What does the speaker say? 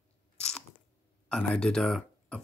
And I did a